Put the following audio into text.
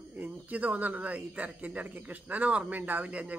എനിക്ക് തോന്നണത് ഈ തിരക്കിന്റെ ഇടയ്ക്ക് കൃഷ്ണനെ ഓർമ്മയുണ്ടാവില്ല.